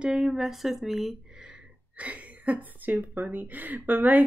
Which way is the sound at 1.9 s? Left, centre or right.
Right.